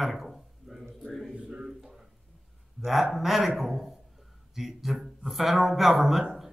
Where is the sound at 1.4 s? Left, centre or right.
Centre.